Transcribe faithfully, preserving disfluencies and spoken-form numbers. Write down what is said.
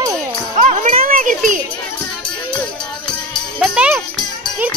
हमने कीर्ति। बब्बे।